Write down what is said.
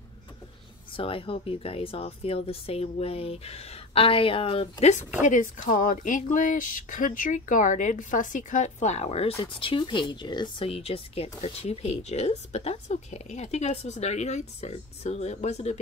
So I hope you guys all feel the same way. This kit is called English Country Garden Fussy Cut Flowers. It's 2 pages, so you just get the 2 pages, but that's okay. I think this was 99 cents, so it wasn't a